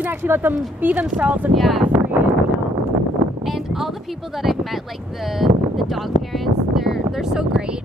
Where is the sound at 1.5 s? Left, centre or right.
Centre.